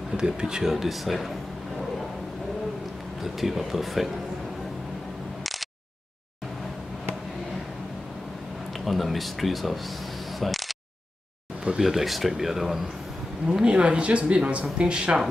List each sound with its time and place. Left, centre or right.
0.2 s speech: centre
3.3 s speech: centre
8.8 s speech: centre
11.6 s speech: centre
13.5 s speech: centre